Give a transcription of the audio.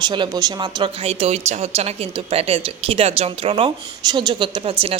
আসলে বসে মাত্র খাইতেও ইচ্ছা হচ্ছে না, কিন্তু পেটের খিদার যন্ত্রণাও সহ্য করতে পারছি না।